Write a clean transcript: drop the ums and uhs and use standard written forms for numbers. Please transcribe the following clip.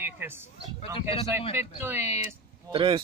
Aunque su efecto es Tres.